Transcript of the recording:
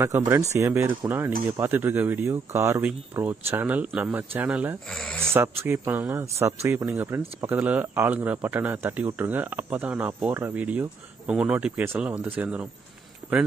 வணக்கம் ஃப்ரெண்ட்ஸ், என் பேர் குணா. நீங்கள் பார்த்துட்டு இருக்க video carving bro channel. நம்ம சேனலை சப்ஸ்கிரைப் பண்ணலன்னா சப்ஸ்கிரைப் பண்ணுங்க ஃப்ரெண்ட்ஸ். பக்கத்தில் ஆளுங்கிற பட்டனை தட்டி விட்ருங்க. அப்போ தான் நான் போடுற வீடியோ உங்கள் நோட்டிஃபிகேஷனில் வந்து சேர்ந்துடும். ஃப்ரெண்ட்ஸ்.